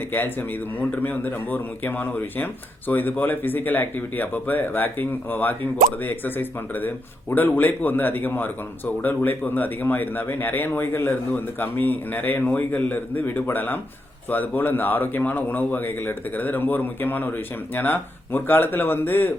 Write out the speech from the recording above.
Calcium, இது மூன்றுமே வந்து ரொம்ப ஒரு முக்கியமான ஒரு விஷயம். ஸோ இது போல் ஃபிசிக்கல் ஆக்டிவிட்டி அப்பப்போ வாக்கிங் போகிறது, எக்ஸசைஸ் பண்ணுறது, உடல் உழைப்பு வந்து அதிகமாக இருக்கணும். ஸோ உடல் உழைப்பு வந்து அதிகமாக இருந்தாவே நிறைய நோய்கள்ல இருந்து வந்து நிறைய நோய்கள்ல இருந்து விடுபடலாம். ஸோ அதுபோல் இந்த ஆரோக்கியமான உணவு வகைகள் எடுத்துக்கிறது ரொம்ப ஒரு முக்கியமான ஒரு விஷயம். ஏன்னா முற்காலத்தில் வந்து